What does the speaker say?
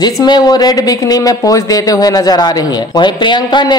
जिसमें वो red bikini में पोज देते हुए नजर आ रही हैं। वहीं प्रियंका ने